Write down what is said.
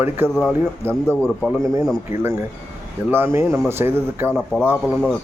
படிக்கிறதுனாலையும் எந்த ஒரு பலனுமே நமக்கு இல்லைங்க. எல்லாமே நம்ம செய்ததுக்கான பலாபலனை.